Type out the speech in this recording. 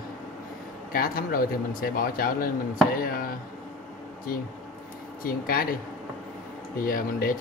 Cá thấm rồi thì mình sẽ bỏ chảo lên, mình sẽ chiên cá đi. Thì mình để.